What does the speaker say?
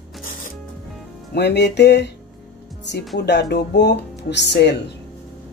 Mwen mete ti poud adobo pou sèl.